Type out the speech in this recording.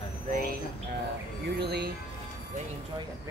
They usually they enjoy.